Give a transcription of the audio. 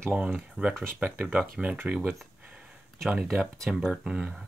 Long retrospective documentary with Johnny Depp, Tim Burton,